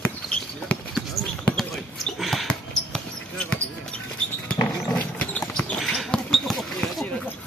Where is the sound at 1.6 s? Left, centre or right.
Centre.